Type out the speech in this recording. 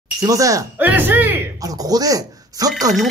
すいません。いらっしゃい。ここで、サッカー日本